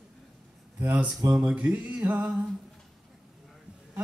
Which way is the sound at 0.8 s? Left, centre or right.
Centre.